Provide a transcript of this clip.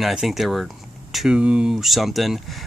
I think they were 2 something.